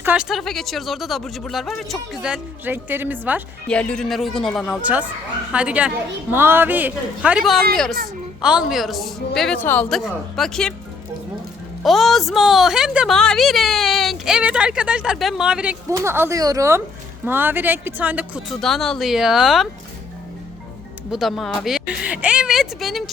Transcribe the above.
Karşı tarafa geçiyoruz. Orada da abur cuburlar var ve çok güzel renklerimiz var. Yerli ürünlere uygun olan alacağız. Hadi gel. Mavi. Haribo almıyoruz. Almıyoruz. Bebeto aldık. Bakayım. Ozmo hem de mavi renk. Evet arkadaşlar, ben mavi renk bunu alıyorum. Mavi renk bir tane de kutudan alayım. Bu da mavi. Evet, benim.